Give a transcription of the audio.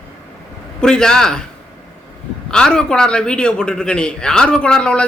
புரியுதா? ஆர்வ கோளாறுல வீடியோ போட்டுட்டு இருக்க நீ. ஆர்வ கோளாறுல உள்ள.